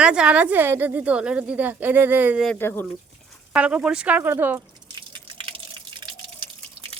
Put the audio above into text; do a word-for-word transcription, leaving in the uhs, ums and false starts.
আছে আর আছে, এটা দিতে হলো, এটা দিয়ে দেখ, এটা এটা এটা হলুদ। ভালো করে পরিষ্কার করে ধো।